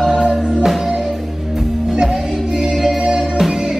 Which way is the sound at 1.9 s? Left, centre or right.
Right.